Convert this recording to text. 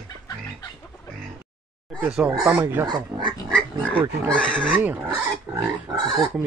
Aí, pessoal, o tamanho que já estão. Os porquinhos que eram pequenininhos. Um pouco.